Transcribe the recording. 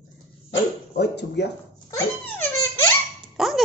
ओए ओए छुप गया। कहाँ?